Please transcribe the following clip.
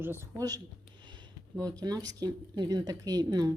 Схожий. Бо Окіновський, він такий, ну,